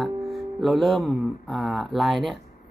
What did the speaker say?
เราเริ่ม ลายเนี้ย